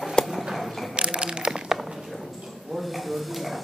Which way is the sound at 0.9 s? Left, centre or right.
Right.